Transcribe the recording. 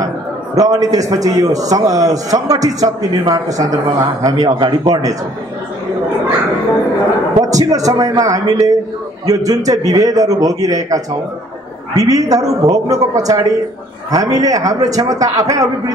र अनि त्यसपछि यो सङ्गठित शक्ति निर्माणको सन्दर्भमा हामी अगाडि बढ्नेछौँ। पछिल्लो समयमा हामीले यो जुन चाहिँ विभेदहरू भोगिरहेका छौँ, विभेदहरू भोग्नुको पछाडि हामीले हाम्रो क्षमता आफै अभिवृद्धि।